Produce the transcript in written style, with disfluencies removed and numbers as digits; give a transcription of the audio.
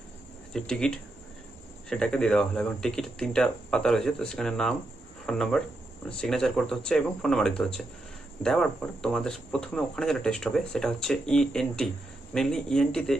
যে টিকিট সেটাকে দিয়ে দেওয়া হলো এবং টিকিট তিনটা পাতা রয়েছে, তো সেখানে নাম, phone number, signature করতে হচ্ছে এবং ফোন নাম্বার দিতে হচ্ছে। দেওয়ার পর তোমাদের প্রথমে ওখানে যেটা টেস্ট হবে সেটা হচ্ছে ইএনটি। মেনলি ইএনটিতে।